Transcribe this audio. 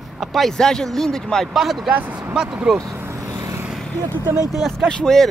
A paisagem é linda demais. Barra do Garças, Mato Grosso. E aqui também tem as cachoeiras.